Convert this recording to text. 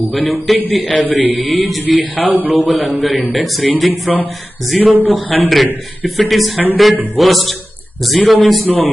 When you take the average, we have global hunger index ranging from 0 to 100. If it is 100 worst, 0 means no.